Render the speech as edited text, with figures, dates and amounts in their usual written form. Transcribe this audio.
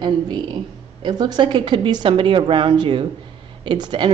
Envy. It looks like it could be somebody around you. It's the